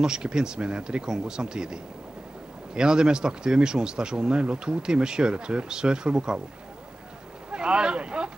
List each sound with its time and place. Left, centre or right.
0.0 s speech: centre
7.5 s speech: centre